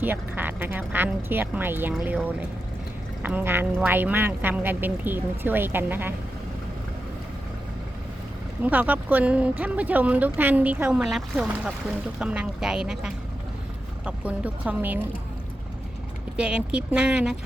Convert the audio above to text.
ชือกขาดนะคะ พันเชือกใหม่อย่างเร็วเลย ทำงานไวมากทำกันเป็นทีมช่วยกันนะคะ ผมขอขอบคุณท่านผู้ชมทุกท่านที่เข้ามารับชม ขอบคุณทุกกำลังใจนะคะ ขอบคุณทุกคอมเมนต์ เจอกันคลิปหน้านะคะ